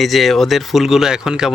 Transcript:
এই যে ওদের ফুলগুলো এখন কেমন।